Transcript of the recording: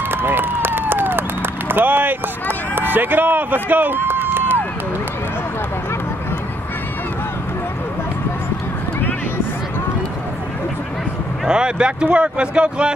Man. It's all right. Shake it off. Let's go. All right, back to work. Let's go, class.